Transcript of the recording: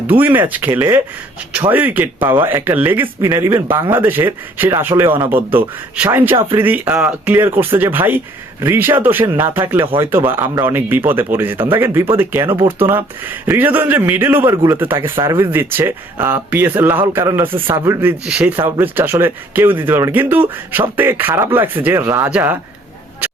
2 match খেলে 6 wicket পাওয়া একটা leg spinner even বাংলাদেশের, সেটা আসলে অনবদ্য। শাহিন শাহ আফ্রিদি ক্লিয়ার করছে যে ভাই রিশাদ হোসেন না থাকলে হয়তোবা আমরা অনেক বিপদে পড়ে যেতাম। দেখেন বিপদে কেন পড়তো না, রিশাদ হোসেন যে মিডল ওভারগুলোতে তাকে সার্ভিস দিচ্ছে, পিএসএল লাহোর কালান্দার্সের সার্ভিস দিচ্ছে, সেই সার্ভিসটা আসলে কেউ দিতে পারবে না। কিন্তু সব থেকে খারাপ লাগছে যে রাজা।